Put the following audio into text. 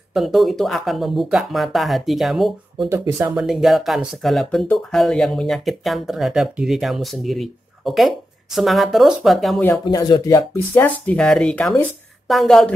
Tentu itu akan membuka mata hati kamu untuk bisa meninggalkan segala bentuk hal yang menyakitkan terhadap diri kamu sendiri. Oke, semangat terus buat kamu yang punya zodiak Pisces di hari Kamis tanggal.